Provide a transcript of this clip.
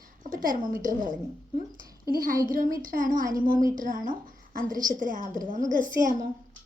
അപ്പോൾ തെർമോമീറ്റർ കളഞ്ഞു. ഇനി ഹൈഗ്രോമീറ്റർ ആണോ ആനിമോമീറ്റർ ആണോ അന്തരീക്ഷത്തിലെ ആർദ്രത? ഒന്ന് ഗസ് ചെയ്യാമോ?